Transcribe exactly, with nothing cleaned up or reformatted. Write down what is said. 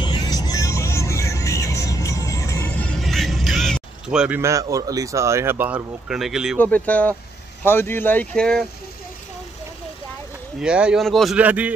तो भाई अभी मैं और अलीसा आए हैं बाहर वॉक करने के लिए। तो बेटा, how do you like here? Yeah, you wanna go to daddy?